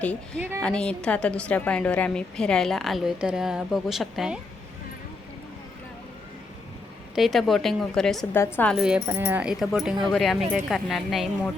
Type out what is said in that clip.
आणि इथं आता दुसऱ्या पॉईंटवर आम्ही फिरायला आलो आहे, तर बघू शकताय. तर इथं बोटिंग वगैरे सुद्धा चालू आहे, पण इथं बोटिंग वगैरे आम्ही काही करणार नाही.